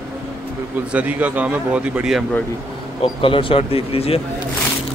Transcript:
बिल्कुल जरी का काम है, बहुत ही बढ़िया एम्ब्रॉयडरी। और कलर चार्ट देख लीजिए।